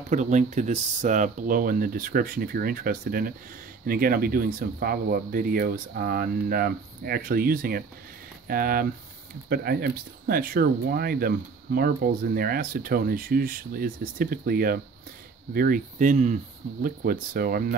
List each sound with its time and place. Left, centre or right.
0.1 s speech: right